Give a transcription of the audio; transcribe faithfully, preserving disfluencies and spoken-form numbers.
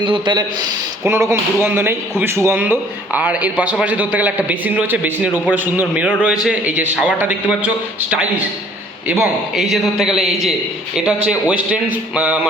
ধরতে গেলে কোনো রকম দুর্গন্ধ নেই, খুবই সুগন্ধ। আর এর পাশাপাশি ধরতে গেলে একটা বেসিন রয়েছে, বেসিনের উপরে সুন্দর মিরর রয়েছে। এই যে শাওয়ারটা দেখতে পাচ্ছ স্টাইলিশ। এবং এই যে ধরতে গেলে এই যে এটা হচ্ছে ওয়েস্টার্ন।